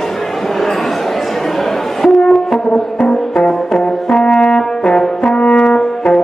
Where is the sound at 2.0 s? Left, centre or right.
Centre.